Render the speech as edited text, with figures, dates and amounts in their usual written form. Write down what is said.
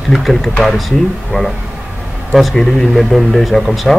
Clique quelque part ici, voilà. Parce que lui, il me donne déjà comme ça.